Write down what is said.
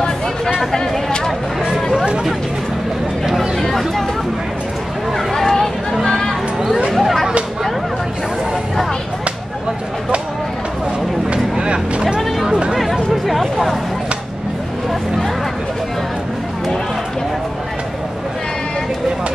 Jangan nanya gue, gue siapa?